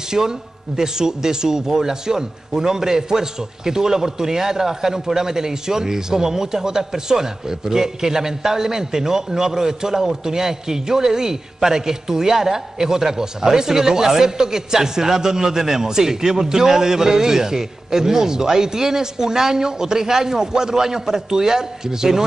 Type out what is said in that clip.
De su población, un hombre de esfuerzo, que tuvo la oportunidad de trabajar en un programa de televisión como muchas otras personas, que lamentablemente no aprovechó las oportunidades que yo le di para que estudiara, es otra cosa. Por eso yo le acepto que es chanta. Ese dato no lo tenemos. Sí, ¿Qué oportunidad le dio para estudiar? Dije, Edmundo, ahí tienes un año o 3 años o 4 años para estudiar en